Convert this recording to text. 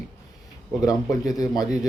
व ग्रामपंचायती माजी.